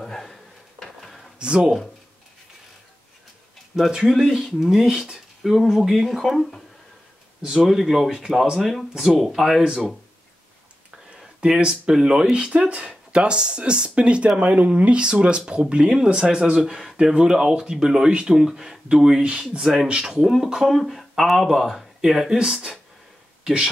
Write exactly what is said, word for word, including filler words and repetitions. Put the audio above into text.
So. Natürlich nicht irgendwo gegenkommen. Sollte, glaube ich, klar sein. So, also. Der ist beleuchtet. Das ist, bin ich der Meinung, nicht so das Problem. Das heißt also, der würde auch die Beleuchtung durch seinen Strom bekommen. Aber er ist geschaltet.